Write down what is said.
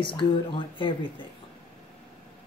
It's good on everything.